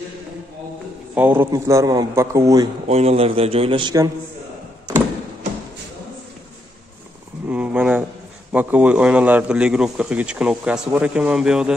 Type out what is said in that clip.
Поворотник lar mana боковой oynalarda joylashgan. Mana боковой oynalarda регулировка qilgich knopkasi bor ekan mana bu yoqda.